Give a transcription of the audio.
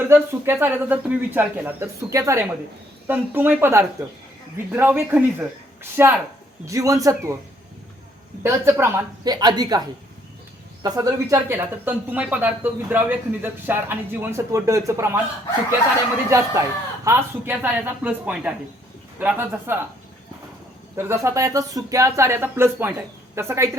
जर सुक्या चाऱ्याचा जर तुम्ही विचार केला तर सुक्या चाऱ्यामध्ये तंतुमय पदार्थ, विद्राव्य खनिज, क्षार, जीवनसत्व डचं प्रमाण हे अधिक आहे. तसा जर विचार केला तर तंतुमय पदार्थ, विद्राव्य खनिज, क्षार आणि जीवनसत्व डचं प्रमाण सुक्या चाऱ्यामध्ये जास्त आहे. हा सुक्या चाऱ्याचा प्लस पॉईंट आहे. तर जसा आता याचा सुक्या चाऱ्याचा प्लस पॉईंट आहे, तसं काहीतरी.